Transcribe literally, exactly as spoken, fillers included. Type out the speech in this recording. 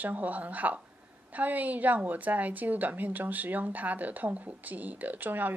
生活很好。他愿意让我在纪录短片中使用他的痛苦记忆的重要。